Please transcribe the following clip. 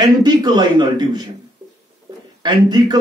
Anticlinal division.